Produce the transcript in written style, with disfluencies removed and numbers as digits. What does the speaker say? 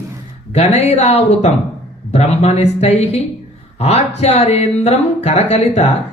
గణైరావృతం బ్రహ్మనిష్టై ఆచార్యేంద్రం కరకలిత.